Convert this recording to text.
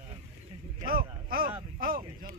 आओ आओ आओ।